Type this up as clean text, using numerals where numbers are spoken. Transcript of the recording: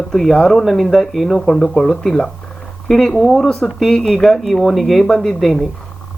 ಇವತ್ತು ಯಾರೂ ನನ್ನಿಂದ ಏನೂ ಕೊಂಡುಕೊಳ್ಳುತ್ತಿಲ್ಲ. ಇಡೀ ಊರು ಸುತ್ತಿ ಈಗ ಈ ಓಣಿಗೆ ಬಂದಿದ್ದೇನೆ.